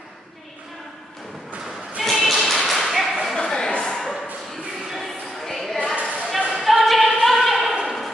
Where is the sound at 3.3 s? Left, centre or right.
Centre.